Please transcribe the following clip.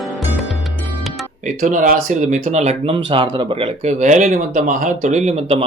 மிதுன ராசி அல்லது மிதுன லக்னம் சார்ந்த நபர்களுக்கு வேலை நிமித்தமாக, தொழில் நிமித்தமாக.